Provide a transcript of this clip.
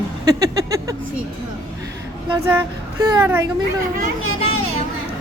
ฉีกเถอะ เราจะเพื่ออะไรก็ไม่รู้ อันเนี้ยได้แล้วไง